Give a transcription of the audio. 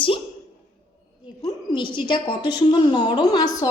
দেখুন মিষ্টিটা কত সুন্দর নরম আর।